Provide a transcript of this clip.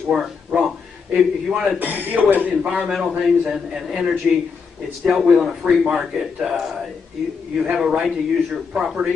Weren't wrong. If you want to deal with environmental things and energy, it's dealt with on a free market. You have a right to use your property.